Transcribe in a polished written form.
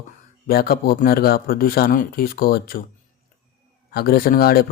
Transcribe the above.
Backup ఓపెనర్గా పృథ్వీ షాను తీసుకోవచ్చు. అగ్రెషన్గా ఆడే.